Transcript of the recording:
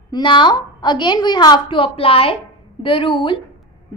Now again we have to apply the rule.